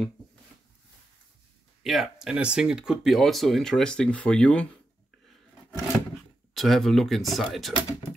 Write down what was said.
Yeah, and I think it could be also interesting for you to have a look inside.